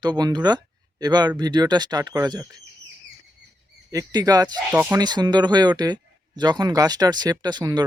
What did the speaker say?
তো বন্ধুরা, এবার ভিডিওটা স্টার্ট করা যাক। একটি গাছ তখনই সুন্দর হয়ে ওঠে যখন গাছটার শেপটা সুন্দর।